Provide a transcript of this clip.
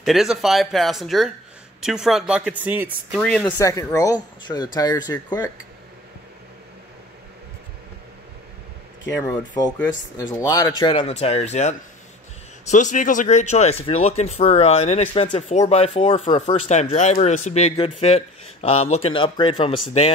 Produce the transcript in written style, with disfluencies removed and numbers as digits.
It is a 5-passenger, 2 front bucket seats, 3 in the second row. I'll show you the tires here quick. Camera would focus. There's a lot of tread on the tires yet. So this vehicle's a great choice. If you're looking for an inexpensive 4x4 for a first-time driver, this would be a good fit. Looking to upgrade from a sedan.